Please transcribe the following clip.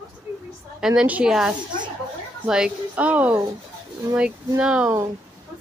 And then she asks, like, oh, I'm like, no.